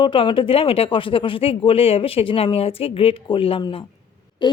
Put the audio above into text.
Tomato দিলাম, এটা কষাতে কষাতেই গলে যাবে, সেই জন্য আমি আজকে গ্রেট করলাম না। এই।